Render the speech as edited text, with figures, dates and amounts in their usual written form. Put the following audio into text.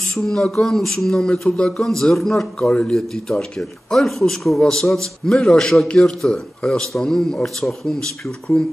Ուսումնական, ուսումնամեթոդական ձեռնարկ կարելի է դիտարկել։ Այլ խոսքով ասած, մեր աշակերտը Հայաստանում, Արցախում, Սփյուռքում։